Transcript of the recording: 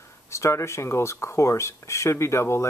Starter shingles coarse should be double